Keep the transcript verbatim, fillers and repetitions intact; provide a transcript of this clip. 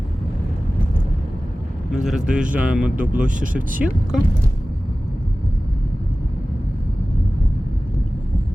Ми зараз доїжджаємо до площі Шевченка.